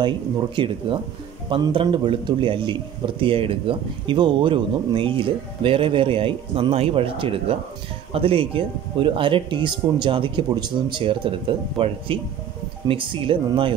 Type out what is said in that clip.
നുറുക്കിയെടുക്കുക. 12 വെളുത്തുള്ളി അല്ലി വൃത്തിയായി എടുക്കുക. ഇവ ഓരോന്നും നെയ്യിൽ വേറെ വേറെയായി നന്നായി വഴറ്റിയെടുക്കുക. അതിലേക്ക് ഒരു അര ടീസ്പൂൺ ജാതിക്ക പൊടിച്ചതും ചേർത്തെടുത്ത് വഴറ്റി മിക്സിയിൽ നന്നായി.